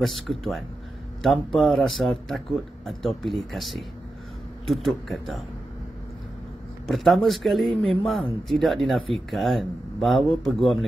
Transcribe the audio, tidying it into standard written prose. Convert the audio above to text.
Persekutuan tanpa rasa takut atau pilih kasih. Tutup kata. Pertama sekali, memang tidak dinafikan bahawa Peguam